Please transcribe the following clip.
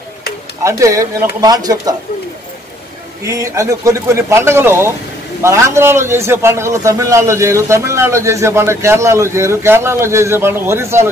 అంటే నేను ఒక మాట చెప్తా. ఈ అని కొన్ని కొన్ని పండుగలు మన ఆంధ్రాలో చేసే పండుగలు తమిళనాడులో చేయరు, తమిళనాడులో చేసే పండుగ కేరళలో చేయరు, కేరళలో చేసే పండుగ ఒరిస్సాలో.